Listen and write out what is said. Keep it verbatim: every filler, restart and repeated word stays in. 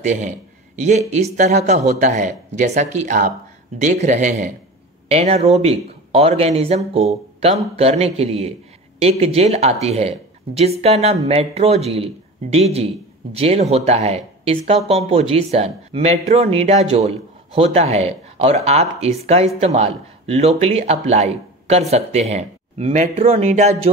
हैं। ये इस तरह का होता है जैसा कि आप देख रहे हैं। एनारोबिक ऑर्गेनिज्म को कम करने के लिए एक जेल आती है जिसका नाम मेट्रोजिल डीजी जेल होता है। इसका कॉम्पोजिशन मेट्रोनिडाजोल होता है और आप इसका इस्तेमाल लोकली अप्लाई कर सकते हैं। मेट्रोनिडाजोल।